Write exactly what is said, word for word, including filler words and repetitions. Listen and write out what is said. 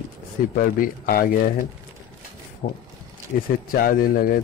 Sipper भी आ गया है। इसे चार दिन लगे।